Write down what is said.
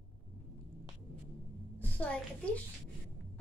Så jeg tis.